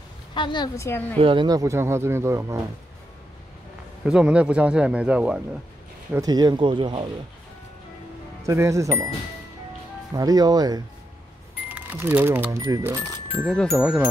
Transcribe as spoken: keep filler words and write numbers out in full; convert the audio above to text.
还有乐福枪呢。对啊，连乐福枪它这边都有卖。可是我们乐福枪现在也没在玩了，有体验过就好了。这边是什么？马里欧哎，这是游泳玩具的。你在做什么？为什么？